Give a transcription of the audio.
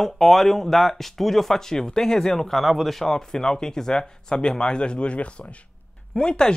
Orion da Estúdio Olfativo. Tem resenha no canal, vou deixar lá pro final quem quiser saber mais das duas versões. Muitas